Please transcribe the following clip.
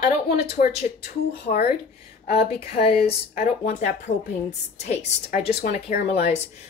I don't want to torch it too hard because I don't want that propane taste. I just want to caramelize.